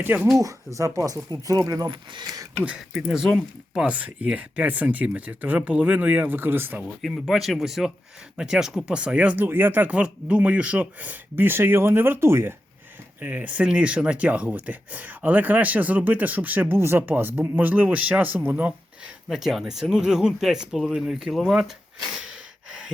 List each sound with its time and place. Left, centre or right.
0.0 s speech: right
0.3 s speech: right
2.6 s speech: centre; by 6.8 s right
7.3 s speech: centre; by 12.5 s right
13.2 s speech: right
19.0 s speech: centre